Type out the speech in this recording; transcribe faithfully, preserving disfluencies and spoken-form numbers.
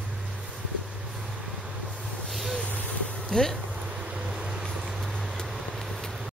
Eh?